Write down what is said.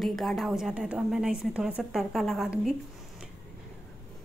ही गाढ़ा हो जाता है। तो अब मैं ना इसमें थोड़ा सा तड़का लगा दूँगी।